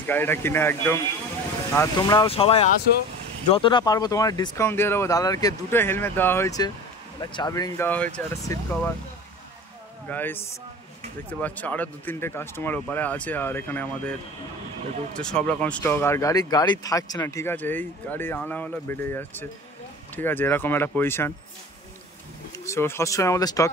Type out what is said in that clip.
গাড়িটা কিনে একদম। আর তোমরাও সবাই আসো, যতটা পারবো তোমার ডিসকাউন্ট দিয়ে দেবো। দাদারকে দুটো হেলমেট দেওয়া হয়েছে, একটা চাবি রিং দেওয়া হয়েছে, একটা seat cover. Guys দেখতে পাচ্ছ আরও দু তিনটে কাস্টমার ওপারে আছে। আর এখানে আমাদের হচ্ছে সব রকম স্টক। আর গাড়ি থাকছে না, ঠিক আছে, এই গাড়ি আনা হলো বেড়ে যাচ্ছে, ঠিক আছে, এরকম একটা পজিশান। সো সবসময় আমাদের স্টক।